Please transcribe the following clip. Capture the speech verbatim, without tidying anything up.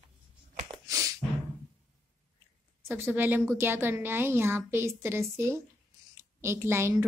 सबसे पहले हमको क्या करना है, यहाँ पे इस तरह से एक लाइन।